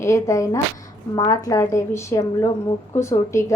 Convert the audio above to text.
ఏదైనా మాట్లాడే విషయంలో ముక్కుసూటిగా.